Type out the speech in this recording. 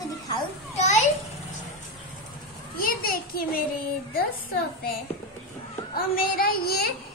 दिखाऊं टॉय। ये देखिए मेरे ये दो सोफे और मेरा ये।